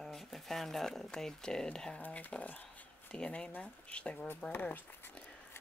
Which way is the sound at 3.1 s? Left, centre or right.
Centre.